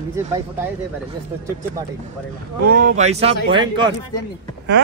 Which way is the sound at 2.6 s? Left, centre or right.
Right.